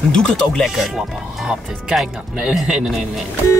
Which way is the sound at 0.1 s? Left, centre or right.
Centre.